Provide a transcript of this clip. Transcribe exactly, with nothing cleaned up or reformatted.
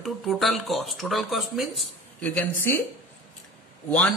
To total cost. Total cost means you can see one.